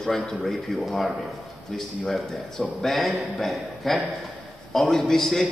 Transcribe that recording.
Trying to rape you harder. At least you have that. So bang, bang, okay? Always be safe.